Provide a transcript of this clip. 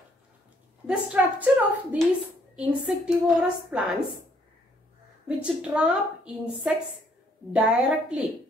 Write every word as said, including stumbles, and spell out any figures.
The structure of these insectivorous plants which trap insects directly.